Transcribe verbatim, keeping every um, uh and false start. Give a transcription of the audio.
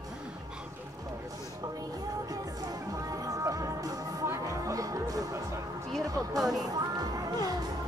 Beautiful, Cody.